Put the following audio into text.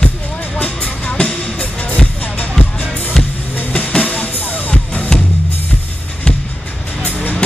They weren't washing the house too early, so I wasn't. And then left it outside.